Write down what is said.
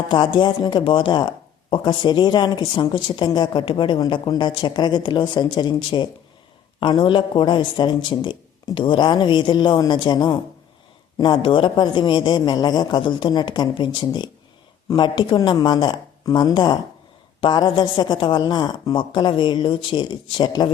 ఆధ్యాత్మిక బోధ ఒక శరీరానికి సంకుచితంగా కట్టుబడి ఉండకుండా చక్రగతిలో సంచరించే అణువులకు కూడా విస్తరించింది. దూరాన వీధుల్లో ఉన్న జనం నా దూరపరిధి మీదే మెల్లగా కదులుతున్నట్టు కనిపించింది. మట్టికున్న మంద పారదర్శకత వలన మొక్కల వేళ్ళు, చెట్ల.